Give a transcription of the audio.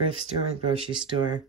Thrift store and grocery store.